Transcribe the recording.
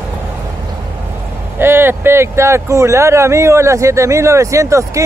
Espectacular, amigos, la 7915.